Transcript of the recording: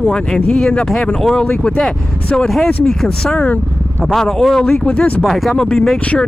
one, and he ended up having oil leak with that. So it has me concerned about an oil leak with this bike. I'm gonna be make sure